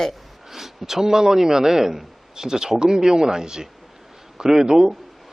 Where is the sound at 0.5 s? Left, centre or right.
Centre.